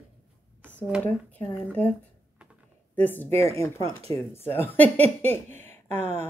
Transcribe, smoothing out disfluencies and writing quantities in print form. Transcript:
Sorta, kind of. This is very impromptu, so.